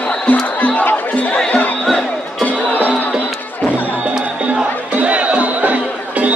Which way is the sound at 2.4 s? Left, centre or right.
Left.